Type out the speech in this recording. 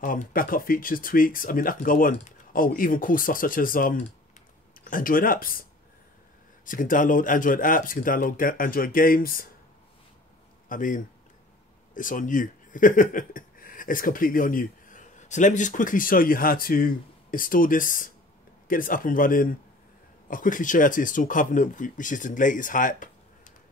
Backup features, tweaks. I mean, I can go on. Oh, even cool stuff such as Android apps. So you can download Android apps, you can download Android games. I mean, it's on you. It's completely on you. So let me just quickly show you how to install this, get this up and running. I'll quickly show you how to install Covenant, which is the latest hype.